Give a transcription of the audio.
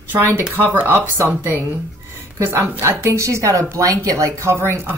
Trying to cover up something. Because I think she's got a blanket like covering